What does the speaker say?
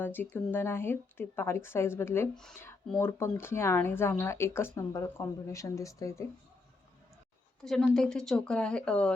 जी कुंदन आहे ते बारीक साईजमधले मोरपंखी आणि जांभळा एकच नंबर कॉम्बिनेशन दिसतं इथे. त्याच्यानंतर इथे चोकर आहे.